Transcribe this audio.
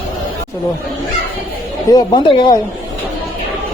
चलो, हे बंद आहे का काय?